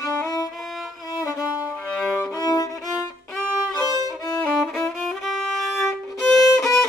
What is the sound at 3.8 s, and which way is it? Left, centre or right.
Violin, right.